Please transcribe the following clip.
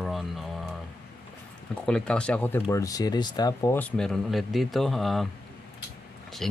Nagkukolekta kasi ako the bird series. Tapos meron ulit dito.